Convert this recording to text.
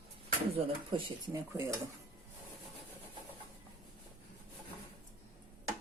Buzdolabı poşetine koyalım.